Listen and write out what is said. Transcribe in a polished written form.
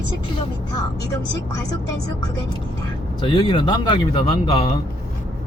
10km 이동식 과속 단속 구간입니다. 자, 여기는 난강입니다. 난강.